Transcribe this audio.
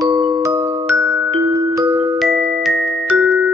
(no speech)